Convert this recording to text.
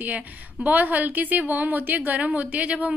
है, बहुत हल्की सी वार्म होती है, गर्म होती है। जब हम